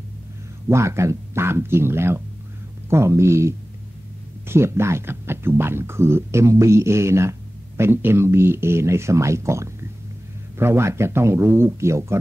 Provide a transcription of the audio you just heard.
ว่ากันตามจริงแล้ว ก็มี เทียบได้กับปัจจุบันคือ MBA นะเป็น MBA ในสมัยก่อน เพราะว่าจะต้องรู้เกี่ยวกับ